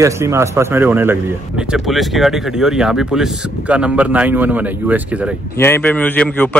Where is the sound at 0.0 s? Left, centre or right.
Centre.